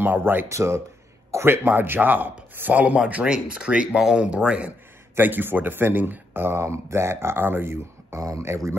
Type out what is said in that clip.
My right to quit my job, follow my dreams, create my own brand. Thank you for defending that. I honor you and remember.